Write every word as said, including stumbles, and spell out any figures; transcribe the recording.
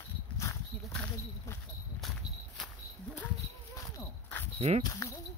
黄色探り欲しかった。どこにいるの？ん？どこに。